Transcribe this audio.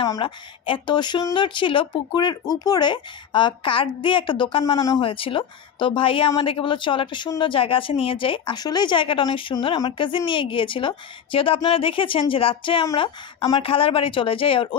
আমরা এত সুন্দর ছিল, পুকুরের উপরে কাঠ দিয়ে একটা দোকান বানানো হয়েছিল। তো ভাইয়া আমাদেরকে বললো চল একটা সুন্দর জায়গা আছে নিয়ে যাই। আসলেই জায়গাটা অনেক সুন্দর, আমার কাজিন নিয়ে গিয়েছিল। যেহেতু আপনারা দেখেছেন যে রাত্রে আমরা আমার খালার বাড়ি চলে যাই, আর।